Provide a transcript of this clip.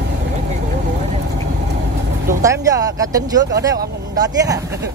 Chúng tám giờ cả chính sửa cỡ đeo ông đã chết à.